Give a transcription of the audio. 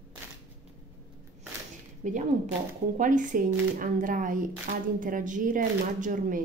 Vediamo un po' con quali segni andrai ad interagire maggiormente.